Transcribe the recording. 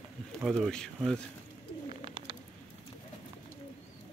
Hadi bakayım hadi.